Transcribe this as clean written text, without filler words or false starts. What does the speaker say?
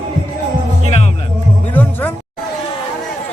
কি নাম আপনার? মিলন সেন।